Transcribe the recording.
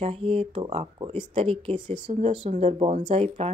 चाहिए तो आपको इस तरीके से सुंदर सुंदर बोनसाई प्लांट।